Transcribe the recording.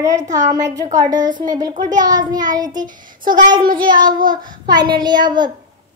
था mic recorder, उसमें बिल्कुल भी आवाज़ नहीं आ रही थी। सो गाइस मुझे अब फाइनली अब।